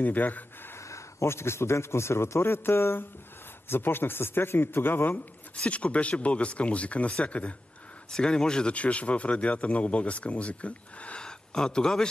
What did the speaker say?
Бях още като студент в консерваторията, започнах с тях и тогава всичко беше българска музика, навсякъде. Сега не можеш да чуеш в радиата много българска музика. А тогава беше